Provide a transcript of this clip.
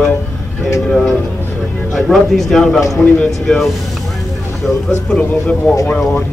And I rubbed these down about 20 minutes ago. So let's put a little bit more oil on.